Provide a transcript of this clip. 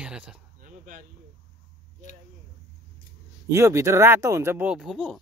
यो भित्र रातो हुन्छ फुपू।